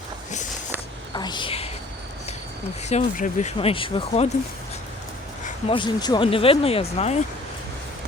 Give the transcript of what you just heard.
Ай. Ну все, вже більш-менш виходимо. Може, нічого не видно, я знаю.